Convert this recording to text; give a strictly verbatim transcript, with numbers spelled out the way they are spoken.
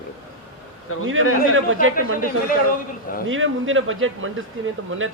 ನೀವೇ ಮುಂದಿನ ಬಜೆಟ್ ಮಂಡಿಸೋ ನೀವೇ ಮುಂದಿನ ಬಜೆಟ್ ಮಂಡಿಸ್ತೀನಿ ಅಂತ ಮೊನ್ನೆ.